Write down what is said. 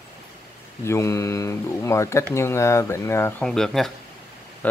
Dùng đủ mọi cách nhưng vẫn không được nha.